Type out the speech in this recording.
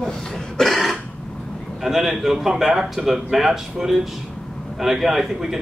And then it'll come back to the match footage. And again, I think we can